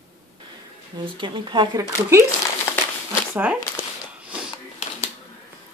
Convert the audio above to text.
Just get me packet of cookies, like so.